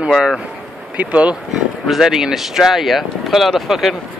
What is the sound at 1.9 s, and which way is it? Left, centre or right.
Speech, centre.